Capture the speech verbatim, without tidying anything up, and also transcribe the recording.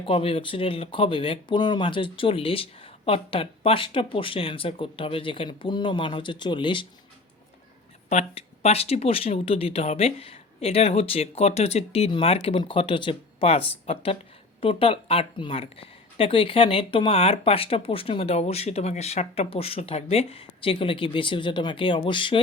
ক বিভাগ ছিল, খ বিভাগ পনেরো মান হচ্ছে চল্লিশ, অর্থাৎ পাঁচটা প্রশ্নের অ্যান্সার করতে হবে, যেখানে পূর্ণ মান হচ্ছে চল্লিশ। পাঁচটি প্রশ্নের উত্তর দিতে হবে। এটার হচ্ছে কত হচ্ছে তিন মার্ক এবং খতে হচ্ছে পাঁচ, অর্থাৎ টোটাল আট মার্ক। দেখো, এখানে তোমার পাঁচটা প্রশ্নের মধ্যে অবশ্যই তোমাকে সাতটা প্রশ্ন থাকবে, যেগুলো কি বেছে বেছে তোমাকে অবশ্যই।